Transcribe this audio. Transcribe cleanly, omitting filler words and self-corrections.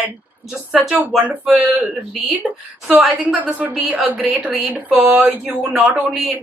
Just such a wonderful read. So I think that this would be a great read for you, not only in